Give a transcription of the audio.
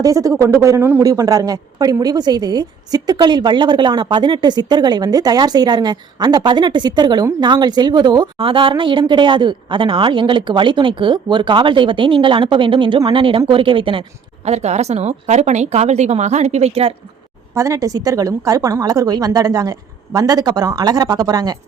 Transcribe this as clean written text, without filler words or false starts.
தேசத்துக்கு கொண்டு போயிடணும்னு முடிவு பண்றாருங்க. அப்படி முடிவு செய்து சித்துக்களில் வல்லவர்களான 18 சித்தர்களை வந்து தயார் செய்யறாருங்க. அந்த 18 சித்தர்களும் நாங்கள் செல்வதோ சாதாரண இடம் கிடையாது, அதனால் எங்களுக்கு வழித்துணைக்கு ஒரு காவல் தெய்வத்தை நீங்கள் அனுப்ப வேண்டும் என்று மன்னனிடம் கோரிக்கை வைத்தனர். அதற்கு அரசனோ கருப்பனை காவல் தெய்வமாக அனுப்பி வைக்கிறார். 18 சித்தர்களும் கருப்பனும் அழகர் கோயில் வந்தடைஞ்சாங்க. வந்ததுக்கு அப்புறம் அழகரை பார்க்க போறாங்க.